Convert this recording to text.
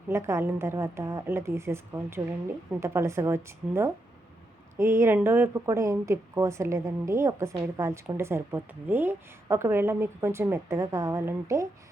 ఇలా కాలిన తర్వాత ఇలా తీసేసుకోవాలి. చూడండి ఎంత పలసగా వచ్చిందో. ఈ రెండో వైపు కూడా ఏం తిప్పుకోవసరం లేదండి, ఒక సైడ్ కాల్చుకుంటే సరిపోతుంది. ఒకవేళ మీకు కొంచెం మెత్తగా కావాలంటే.